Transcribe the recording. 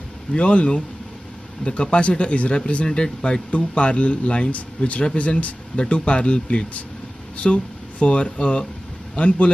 We all know the capacitor is represented by two parallel lines which represents the two parallel plates. So for a unpolarized